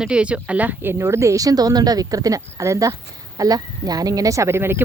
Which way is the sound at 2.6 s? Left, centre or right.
Right.